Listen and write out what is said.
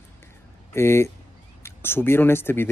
Subieron este video.